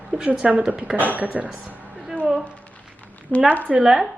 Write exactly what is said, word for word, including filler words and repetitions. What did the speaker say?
I wrzucamy do piekarnika teraz. To było na tyle.